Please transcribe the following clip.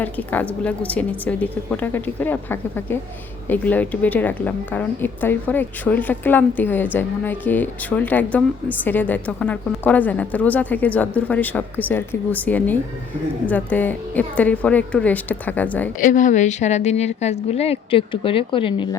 আর কি কাজগুলো গুছিয়ে নিচ্ছি, ওইদিকে কোটাকাটি করে আর ফাঁকে ফাঁকে এগুলো একটু বেটে রাখলাম, কারণ ইফতারির পরে শরীরটা ক্লান্তি হয়ে যায়, মনে হয় কি শরীরটা একদম ছেড়ে দেয়, তখন আর কোনো করা যায় না। তো রোজা থেকে যতদূর পারি সব কিছু আর কি গুছিয়ে নিই, যাতে ইফতারির পরে একটু রেস্টে থাকা যায়। এভাবেই সারাদিনের কাজগুলো একটু একটু করে করে নিলাম।